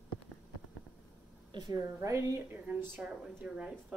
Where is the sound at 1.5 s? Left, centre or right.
Right.